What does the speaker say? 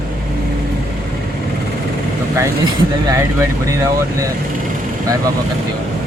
તો કાંઈ નહીં, તમે હાઈટ બાઈટ ભરીને આવો એટલે ભાઈ બાબા કરી દેવાનું.